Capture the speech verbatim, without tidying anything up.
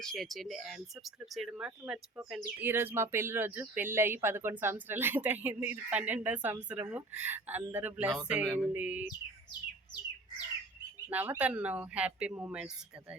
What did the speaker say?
Share చేయండి and subscribe చేయడం మాత్రం మర్చిపోకండి. ఈ రోజు మా పెళ్లి రోజు. పెళ్ళి అయ్యి పదకొండు సంవత్సరాలు అయితే అయింది. ఇది పన్నెండో సంవత్సరము. అందరూ బ్లెస్ చేయండి. నవ్వుతున్నాం, హ్యాపీ మూమెంట్స్ కదా.